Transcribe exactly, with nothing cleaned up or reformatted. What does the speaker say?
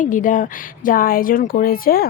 দিদা যা আয়োজন করেছে।